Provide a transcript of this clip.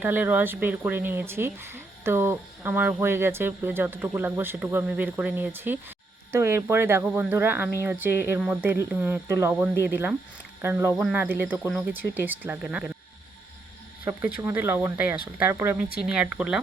কাঁঠালের রস বের করে নিয়েছি। তো আমার হয়ে গেছে, যতটুকু লাগবে সেটুকু আমি বের করে নিয়েছি। তো এরপরে দেখো বন্ধুরা, আমি হচ্ছে এর মধ্যে একটু লবণ দিয়ে দিলাম, কারণ লবণ না দিলে তো কোনো কিছুই টেস্ট লাগে না, সব কিছুর মধ্যে লবণটাই আসল। তারপরে আমি চিনি অ্যাড করলাম।